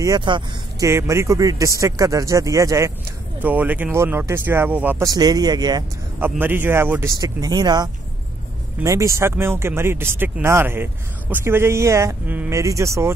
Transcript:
दिया था कि मरी को भी डिस्ट्रिक्ट का दर्जा दिया जाए, तो लेकिन वो नोटिस जो है वो वापस ले लिया गया है। अब मरी जो है वो डिस्ट्रिक्ट नहीं रहा। मैं भी शक में हूँ कि मरी डिस्ट्रिक्ट ना रहे। उसकी वजह ये है, मेरी जो सोच।